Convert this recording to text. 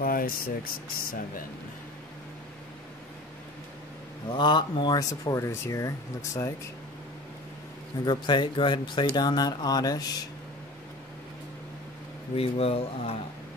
5, 6, 7. A lot more supporters here, looks like. I'm gonna go ahead and play down that Oddish. We will